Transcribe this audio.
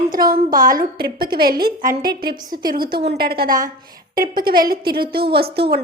సాయంత్రం బాలు ట్రిప్కి వెళ్ళి, అంటే ట్రిప్స్ తిరుగుతూ ఉంటాడు కదా, ట్రిప్కి వెళ్ళి తిరుగుతూ వస్తూ.